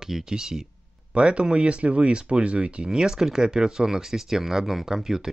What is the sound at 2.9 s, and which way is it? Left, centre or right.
Speech, centre.